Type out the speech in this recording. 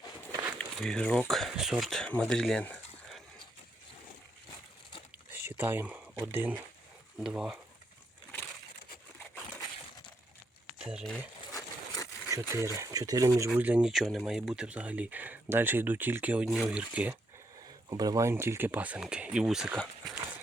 Огірок сорт Мадрилен. Считаємо 1, 2, 3, 4. 4 міжвузля нічого не має бути взагалі. Далі йдуть тільки одні огірки. Обриваємо тільки пасинки і вусика.